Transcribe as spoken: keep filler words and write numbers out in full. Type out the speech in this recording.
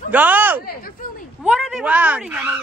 Go! They're filming. What are they One. recording, Emily?